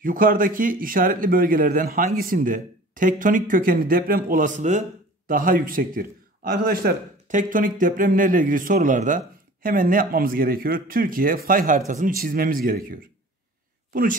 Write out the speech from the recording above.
Yukarıdaki işaretli bölgelerden hangisinde tektonik kökenli deprem olasılığı daha yüksektir? Arkadaşlar, tektonik depremlerle ilgili sorularda hemen ne yapmamız gerekiyor? Türkiye fay haritasını çizmemiz gerekiyor. Bunu